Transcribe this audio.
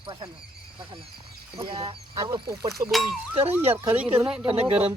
આ તો પોપટ તો બહુ વિચિત્ર હે યાર ખરેખર. અને ગરમ.